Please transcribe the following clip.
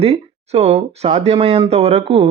So సాధ్యమైనంత వరకు.